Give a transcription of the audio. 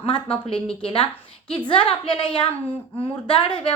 महात्मा फुलेंनी केला की जर आपल्याला या मुरदाड.